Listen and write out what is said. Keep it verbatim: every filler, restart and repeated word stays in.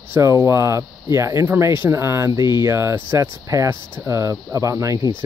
So, uh, yeah, information on the uh, sets past uh, about nineteen sixty.